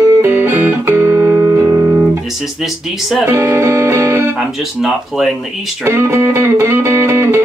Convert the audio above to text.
This is this D7. I'm just not playing the E string.